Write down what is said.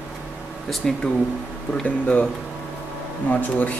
Just need to put it in the notch over